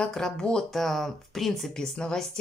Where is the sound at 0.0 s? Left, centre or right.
Centre.